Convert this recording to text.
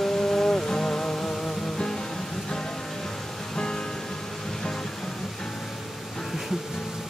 (no speech)